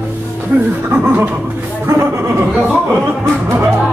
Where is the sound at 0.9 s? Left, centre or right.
Right.